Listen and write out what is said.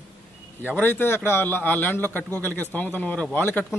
ఎవరైతే అక్కడ ఆ ల్యాండ్లో కట్టుకోగలిగే స్తోమత ఉన్నవారో వాళ్ళు కట్టుకున్న.